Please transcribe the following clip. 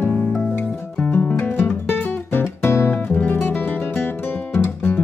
(no speech)